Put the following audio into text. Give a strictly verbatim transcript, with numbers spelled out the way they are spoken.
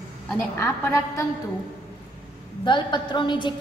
અને આ પરાગતંતુ દલપત્રોની જે